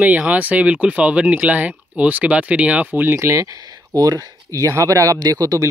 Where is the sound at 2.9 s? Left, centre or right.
Right.